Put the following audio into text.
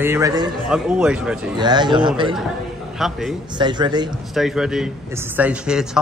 Are you ready? I'm always ready. Yeah, you're happy? Born ready. Happy. Stage ready? Stage ready. Is the stage here